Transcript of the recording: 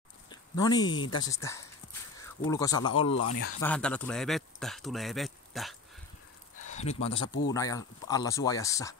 No niin, tässä sitä ulkosalla ollaan ja vähän täällä tulee vettä, tulee vettä. Nyt mä oon tässä puun alla suojassa.